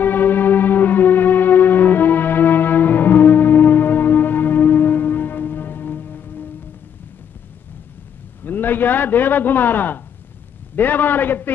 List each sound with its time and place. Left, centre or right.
0.0 s music: left
8.5 s a man's voice: left